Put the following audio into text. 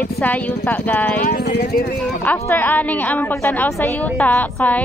Sa yuta, guys. After aning among pagtan-aw sa yuta kay.